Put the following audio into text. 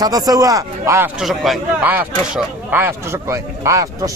সাদা সৌয়া আয় 800 কয়, আয় 800, আয় 800 কয়, আয় 800।